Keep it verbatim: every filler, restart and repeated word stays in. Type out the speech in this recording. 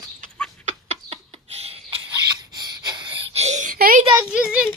Hey, das, wir sind.